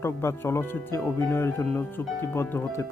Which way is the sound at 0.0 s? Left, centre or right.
Left.